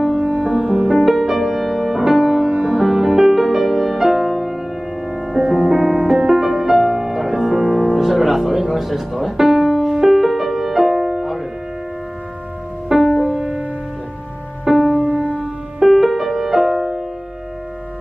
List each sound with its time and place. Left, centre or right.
0.2 s music: right
0.7 s music: centre
2.1 s music: centre
2.8 s music: centre
12.9 s music: centre
14.6 s music: centre
15.0 s music: right
15.8 s music: centre